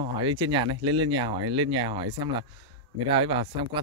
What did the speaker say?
Hỏi lên trên nhà này, lên nhà hỏi, lên nhà hỏi xem là người ta ấy vào xem qua.